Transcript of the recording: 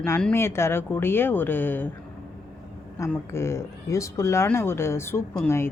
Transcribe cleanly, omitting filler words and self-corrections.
நன்மையை தரக்கூடிய ஒரு நமக்கு யூஸ்ஃபுல்லான ஒரு சூப்புங்க.